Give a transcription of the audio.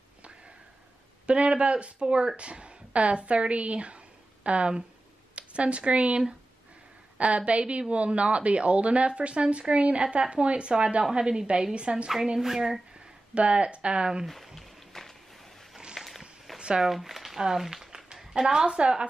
Banana Boat Sport 30 sunscreen. Baby will not be old enough for sunscreen at that point, so I don't have any baby sunscreen in here. But, and also I